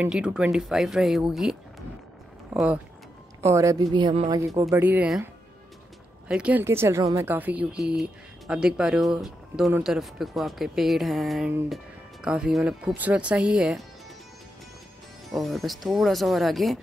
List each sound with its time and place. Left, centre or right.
0.0 s speech: centre; by 4.4 s right
4.6 s speech: centre
15.3 s speech: centre